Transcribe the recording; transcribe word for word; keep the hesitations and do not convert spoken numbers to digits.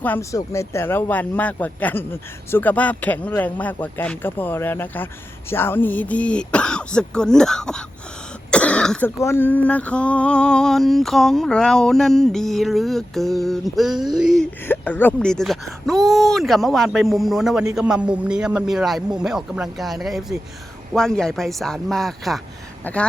ความสุขในแต่ละวันมากกว่ากัน สุขภาพแข็งแรงมากกว่ากันก็พอแล้วนะคะ เช้านี้ที่ สกล สกลนครของเรานั้นดีเหลือเกินเฮ้ยอารมณ์ดีแต่จะนู่นกับเมื่อวานไปมุมนู้นนะวันนี้ก็มามุมนี้นะมันมีหลายมุมให้ออกกำลังกายนะคะ FC กว้างใหญ่ไพศาลมากค่ะนะคะ